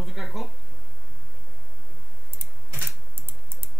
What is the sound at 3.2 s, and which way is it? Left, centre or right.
Typing, right.